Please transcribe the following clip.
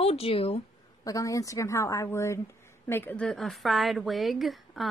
Told you, like on the Instagram, how I would make a fried wig.